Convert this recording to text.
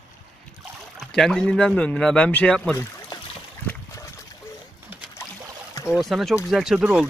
Kendiliğinden döndün ha, ben bir şey yapmadım. O sana çok güzel çadır oldu.